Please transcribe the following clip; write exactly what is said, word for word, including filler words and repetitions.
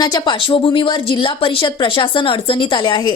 पार्श्वभूमीवर जिल्हा परिषद प्रशासन अडचणीत आले आहे.